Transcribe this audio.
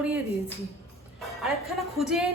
সরিয়ে দিয়েছি, আর একখানা খুঁজে।